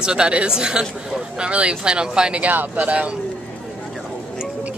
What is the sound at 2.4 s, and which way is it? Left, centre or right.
Speech, right.